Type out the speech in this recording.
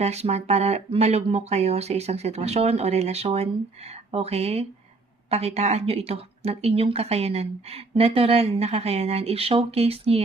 Best month para malugmok kayo sa isang sitwasyon o relasyon. Okay? Pakitaan nyo ito ng inyong kakayanan. Natural na kakayanan. I-showcase niyo.